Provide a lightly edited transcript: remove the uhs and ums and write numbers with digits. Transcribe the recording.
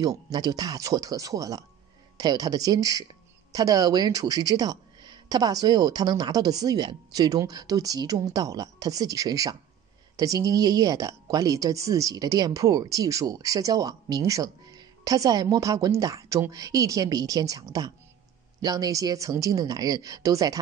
用，那就大错特错了。他有他的坚持，他的为人处事之道，他把所有他能拿到的资源，最终都集中到了他自己身上。他兢兢业业地管理着自己的店铺、技术、社交网、名声。他在摸爬滚打中一天比一天强大，让那些曾经的男人都在他。